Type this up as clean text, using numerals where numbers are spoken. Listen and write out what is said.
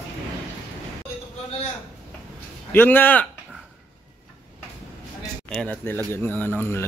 Yun nga! Ayan, at nilagyan nga.